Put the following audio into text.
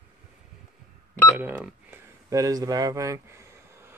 But that is the Baofeng.